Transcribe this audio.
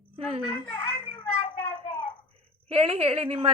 ಹ್ಞೂ, ಹೇಳಿ ಹೇಳಿ ನಿಮ್ಮ.